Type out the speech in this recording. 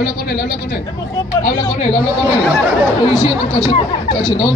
Habla con él, habla con él. Habla con él, habla con él. Estoy diciendo cachetón.